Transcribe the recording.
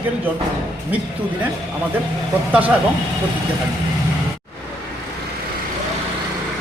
মৃত্যু দিনে আমাদের প্রত্যাশা এবং প্রতিজ্ঞা থাকবে।